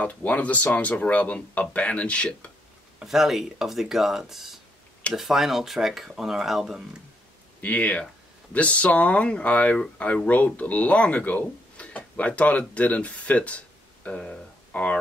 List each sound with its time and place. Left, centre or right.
0.0 s speech: left
3.0 s speech: centre
7.6 s speech: left